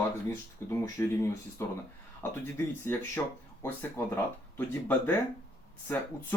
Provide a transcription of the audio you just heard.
Так, звісно ж таки, тому що рівні усі сторони. А тоді дивіться, якщо ось це квадрат, тоді BD це у цьому.